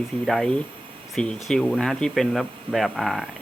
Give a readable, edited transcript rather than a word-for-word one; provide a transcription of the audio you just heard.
Drive 4Q นะฮะที่เป็นแบบ